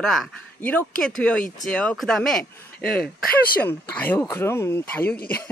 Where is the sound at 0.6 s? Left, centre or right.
Centre.